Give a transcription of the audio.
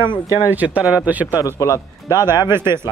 Chiar am zis ce tare arată șeptarul spălat. Da, da, aveți Tesla.